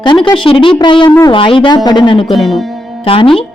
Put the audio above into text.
కనుక షిరిడీ ప్రయాణము వాయిదా పడుననుకొనెను. కాని